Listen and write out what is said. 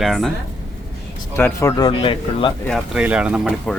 Stratford റോഡിലേക്കുള്ള യാത്രയിലാണ് നമ്മളിപ്പോൾ.